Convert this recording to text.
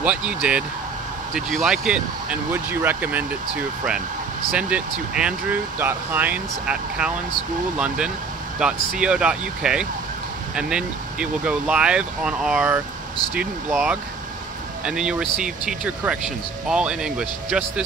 What you did, did you like it, and would you recommend it to a friend? Send it to andrew.hines@callanschoollondon.co.uk, and then it will go live on our student blog, and then you'll receive teacher corrections, all in English, just